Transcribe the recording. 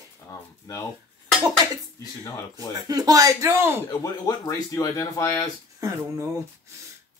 No. What? You should know how to play. No, I don't. What race do you identify as? I don't know.